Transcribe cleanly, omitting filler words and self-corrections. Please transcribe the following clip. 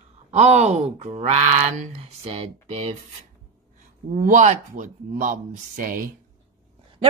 Oh, Gran, said Biff. What would Mum say?